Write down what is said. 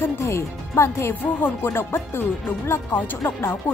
Thân thể, bản thể vô hồn của Độc Bất Tử đúng là có chỗ độc đáo của.